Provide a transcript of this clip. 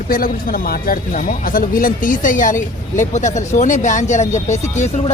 పేర్ల గురించి మనం మాట్లాడుతున్నాము. అసలు వీళ్ళని తీసేయాలి, లేకపోతే అసలు షోనే బ్యాన్ చేయాలని చెప్పేసి కేసులు కూడా.